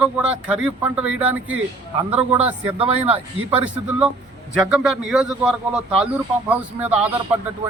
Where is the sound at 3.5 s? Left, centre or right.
Centre.